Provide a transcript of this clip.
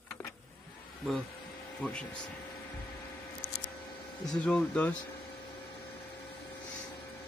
Well, watch this. This is all it does.